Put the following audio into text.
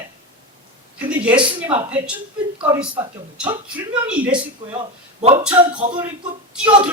근데 예수님 앞에 쭈삣거릴 수밖에 없는. 전 분명히 이랬을 거예요. 먼저 겉옷 입고 뛰어들.